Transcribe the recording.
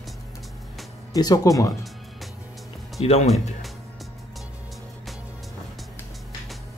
Esse é o comando. E dá um Enter.